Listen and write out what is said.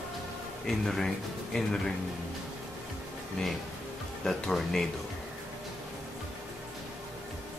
In-ring name, The Tornado.